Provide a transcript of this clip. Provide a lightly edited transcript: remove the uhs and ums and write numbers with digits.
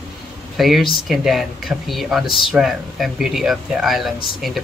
Players can then compete on the strength and beauty of their islands in the